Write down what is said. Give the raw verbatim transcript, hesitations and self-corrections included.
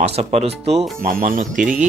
మోసపరుస్తూ మమ్మల్ని తిరిగి.